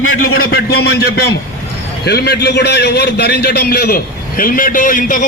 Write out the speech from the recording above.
హెల్మెట్లు కూడా పెట్టుకోమని చెప్పాము. హెల్మెట్లు కూడా ఎవరు ధరించడం లేదు. హెల్మెట్ ఇంతకు.